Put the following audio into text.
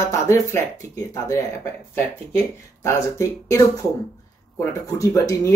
তাদের ফ্ল্যাট থেকে তারা যাতে এরকম কোন একটা খুঁটিপাটি নিয়ে।